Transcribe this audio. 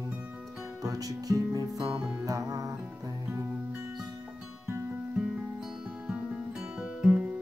But you keep me from a lot of things.